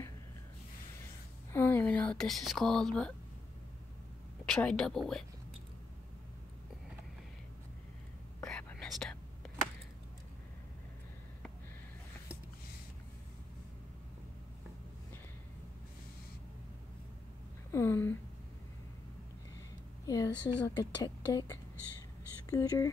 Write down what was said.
I don't even know what this is called, but try double whip. Crap, I messed up. Yeah, this is like a tech deck scooter.